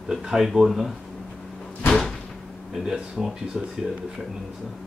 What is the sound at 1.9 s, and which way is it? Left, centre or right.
Slam, centre.